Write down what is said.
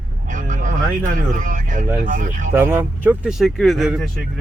Ona inanıyorum. Allah'ın izniyle. Tamam. Çok teşekkür ederim. Ben teşekkür.